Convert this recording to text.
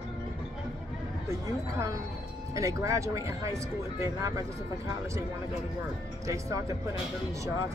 The youth come and they graduate in high school. If they're not registered for college, they want to go to work. They start to put in for these jobs.